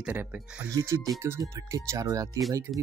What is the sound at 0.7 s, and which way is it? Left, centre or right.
Speech, right.